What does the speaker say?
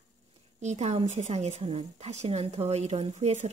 이 다음 세상에서는 다시는 더 이런 후회스러운